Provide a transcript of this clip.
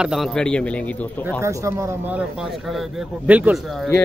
दांत वेड़ियाँ मिलेंगी दोस्तों आपको। कस्टमर हमारे पास खड़े देखो। बिल्कुल ये।